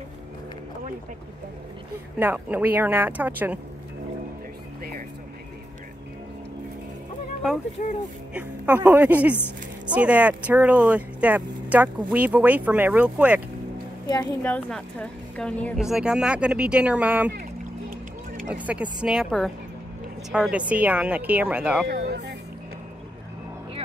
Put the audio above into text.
I wonder if I could get No, no, we are not touching. They are still my favorite. Oh my God, oh. The turtle. Oh, you see that turtle, that duck weave away from it real quick. Yeah, he knows not to go near He's like, I'm not going to be dinner, Mom. Looks like a snapper. It's hard to see on the camera, though.